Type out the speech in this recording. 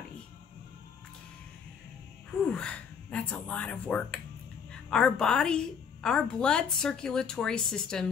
Whew, that's a lot of work. Our blood circulatory system